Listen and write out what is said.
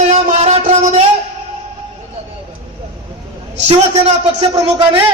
या महाराष्ट्रामध्ये शिवसेना पक्षप्रमुखाने.